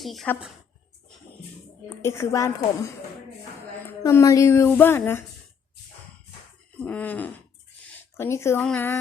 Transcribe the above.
ครับ นี่คือบ้านผม เรามารีวิวบ้านนะ คนนี้คือห้องน้